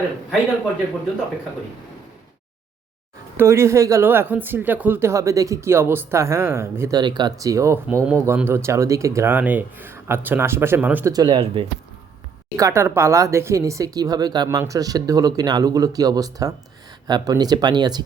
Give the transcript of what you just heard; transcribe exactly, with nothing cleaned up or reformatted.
Final পর্যায় পর্যন্ত অপেক্ষা করি। তৈরি হয়ে গেল, এখন সিলটা খুলতে হবে, দেখি কি অবস্থা। হ্যাঁ, ভিতরে কাচ্চি, ওহ মৌ মৌ গন্ধ, চারদিকে ঘ্রাণে আচ্ছন্ন, আশেপাশে মানুষ তো চলে আসবে। কাটার পালা, দেখি নিচে কীভাবে মাংস সেদ্ধ হলো কিনা, আলুগুলো কি অবস্থা, নিচে পানি আছে।